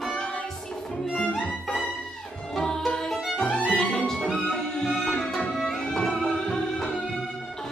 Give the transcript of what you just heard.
I see through. Why couldn't you?